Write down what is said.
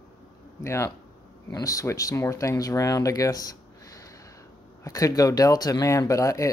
Yeah, I'm gonna switch some more things around, I guess. I could go Delta, man, but